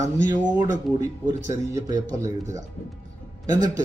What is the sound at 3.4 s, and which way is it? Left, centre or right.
Speech, centre.